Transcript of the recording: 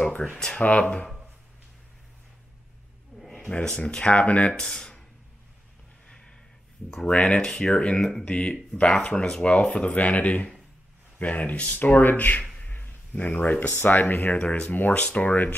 Soaker tub, medicine cabinet, granite here in the bathroom as well for the vanity, vanity storage. And then right beside me here, there is more storage.